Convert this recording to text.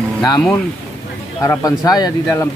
Namun harapan saya di dalam